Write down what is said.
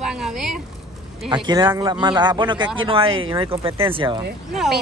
Van a ver. Aquí le dan la mala. Ah, bueno, que aquí no hay competencia, ¿va? No.